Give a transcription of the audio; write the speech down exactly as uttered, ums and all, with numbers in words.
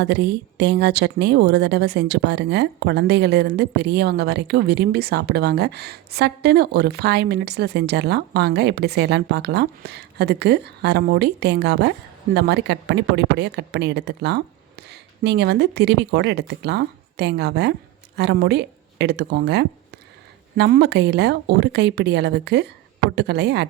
மாதிரி தேங்காய் சட்னி ஒரு தடவை செஞ்சு பாருங்கள். குழந்தைகளிருந்து பெரியவங்க வரைக்கும் விரும்பி சாப்பிடுவாங்க. சட்டுன்னு ஒரு ஃபைவ் மினிட்ஸில் செஞ்சிடலாம். வாங்க எப்படி செய்யலான்னு பார்க்கலாம். அதுக்கு அரை மூடி தேங்காவை இந்த மாதிரி கட் பண்ணி பொடி பொடியாக கட் பண்ணி எடுத்துக்கலாம். நீங்கள் வந்து திருவி கூட எடுத்துக்கலாம். தேங்காவை அரை மூடி எடுத்துக்கோங்க. நம்ம கையில் ஒரு கைப்பிடி அளவுக்கு பொட்டுக்கடலையை ஆட்.